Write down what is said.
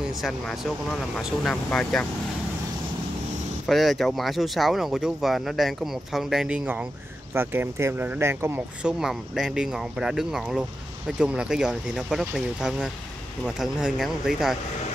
Nguyên xanh, mã số của nó là mã số 5, 300. Và đây là chậu mã số 6 nè cô chú, và nó đang có một thân đang đi ngọn và kèm thêm là nó đang có một số mầm đang đi ngọn và đã đứng ngọn luôn. Nói chung là cái giò này thì nó có rất là nhiều thân ha, nhưng mà thân nó hơi ngắn một tí thôi.